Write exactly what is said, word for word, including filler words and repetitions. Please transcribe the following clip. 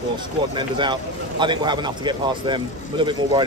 Or squad members out. I think we'll have enough to get past them. I'm a little bit more worried.